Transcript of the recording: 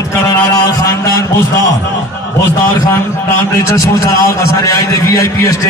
کرݨ والا خاندان بزدار، بزدار خاندان دے چشم و چراغ اساݙے اڄ دے وی آئی پی اسٹیج۔